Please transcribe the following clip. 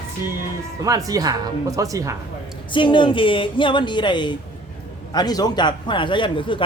4ประมาณ45ครับพศ45 สิ่งหนึ่งที่เฮียวันดีได้ อานิสงส์จากหัวหน้าสายันก็คือ